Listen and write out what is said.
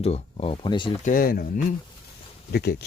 보내실 때는 이렇게.